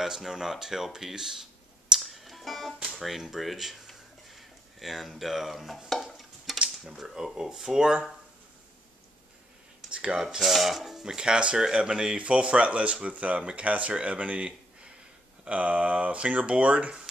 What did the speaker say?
No knot tailpiece, crane bridge, and number 004. It's got Macassar ebony, full fretless with Macassar ebony fingerboard.